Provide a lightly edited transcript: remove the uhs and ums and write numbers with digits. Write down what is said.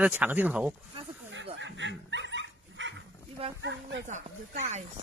抢个镜头。它是公的。一般公的长得就大一些。